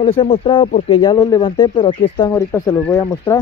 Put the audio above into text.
No les he mostrado porque ya los levanté, pero aquí están, ahorita se los voy a mostrar.